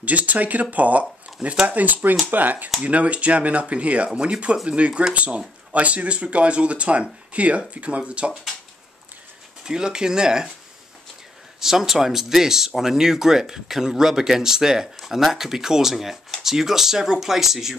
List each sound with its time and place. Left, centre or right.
0.0 s speech: right
9.7 s speech: centre
11.6 s speech: centre